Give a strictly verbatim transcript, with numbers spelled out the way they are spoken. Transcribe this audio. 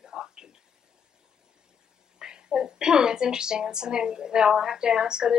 Often. It's interesting. It's something that I'll have to ask other.